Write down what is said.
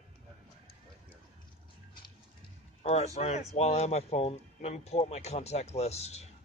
Anyway, right here. All right, Brian, while I have my phone, let me pull up my contact list.